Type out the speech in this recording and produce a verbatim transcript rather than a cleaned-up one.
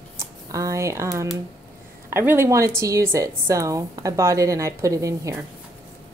I, um, I really wanted to use it, so I bought it and I put it in here.